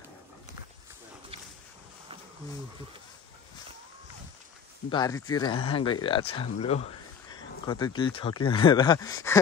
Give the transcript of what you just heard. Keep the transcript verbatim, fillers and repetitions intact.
बारीतिर गइरहेछ हाम्रो, कतै केही छ कि भनेर।